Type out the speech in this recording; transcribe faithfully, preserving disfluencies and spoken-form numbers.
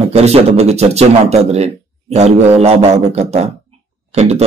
ಕರೆಸಿ ಅದ್ರ ಬಗ್ಗೆ ಚರ್ಚೆ ಮಾಡ್ತಾ ಇದ್ರಿ, ಯಾರಿಗೋ ಲಾಭ ಆಗ್ಬೇಕಂತ. ಖಂಡಿತ.